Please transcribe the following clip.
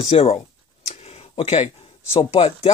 0. Okay, so but